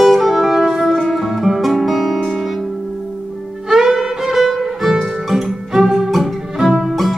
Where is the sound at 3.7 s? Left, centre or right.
Centre.